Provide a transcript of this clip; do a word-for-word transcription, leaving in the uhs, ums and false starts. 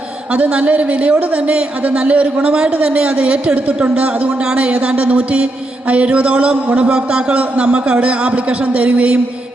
അത് നല്ലൊരു വിലയോട് തന്നെ, അത് നല്ലൊരു ഗുണമായിട്ട് തന്നെ അത് ഏറ്റെടുത്തിട്ടുണ്ട്. അതുകൊണ്ടാണ് ഏതാണ്ട് നൂറ്റി എഴുപതോളം ഗുണഭോക്താക്കൾ നമുക്കവിടെ ആപ്ലിക്കേഷൻ തരികയും.